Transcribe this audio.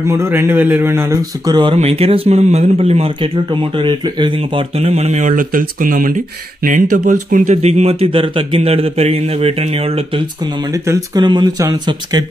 3, 2024 శుక్రవారం. ఇంకేరోజు మనం మదనపల్లి మార్కెట్లో టొమాటో రేట్లు ఏ విధంగా పారుతున్నాయి మనం ఎవరిలో తెలుసుకుందామండి. నేనుతో పోల్చుకుంటే దిగుమతి ధర తగ్గిందా లేదా పెరిగిందా వేటని ఎవరిలో తెలుసుకుందామండి. తెలుసుకునే ముందు ఛానల్ సబ్స్క్రైబ్.